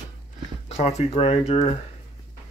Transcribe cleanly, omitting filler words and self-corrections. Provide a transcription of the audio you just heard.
Coffee grinder.